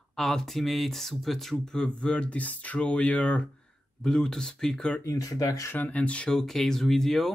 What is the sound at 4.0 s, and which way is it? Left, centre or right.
Speech, centre.